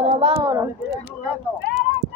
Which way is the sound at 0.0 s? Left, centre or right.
Right.